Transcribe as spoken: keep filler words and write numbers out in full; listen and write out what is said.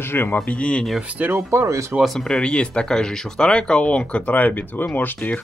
Режим объединения в стереопару. Если у вас, например, есть такая же еще вторая колонка Tribit, вы можете их